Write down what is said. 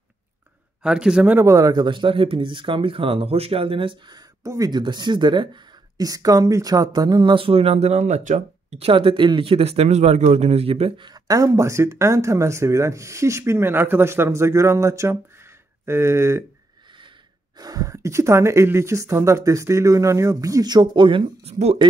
Herkese merhabalar arkadaşlar. Hepiniz İskambil kanalına hoş geldiniz. Bu videoda sizlere İskambil kağıtlarının nasıl oynandığını anlatacağım. 2 adet 52 destemiz var gördüğünüz gibi. En basit, en temel seviyeden hiç bilmeyen arkadaşlarımıza göre anlatacağım. 2 tane 52 standart desteğiyle oynanıyor. Birçok oyun bu.